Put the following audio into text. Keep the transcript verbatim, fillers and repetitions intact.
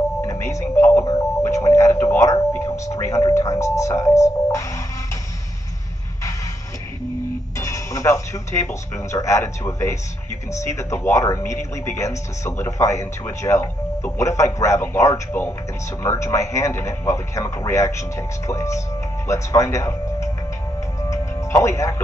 An amazing polymer, which when added to water becomes three hundred times its size. When about two tablespoons are added to a vase, you can see that the water immediately begins to solidify into a gel. But what if I grab a large bowl and submerge my hand in it while the chemical reaction takes place? Let's find out. Polyacrylate.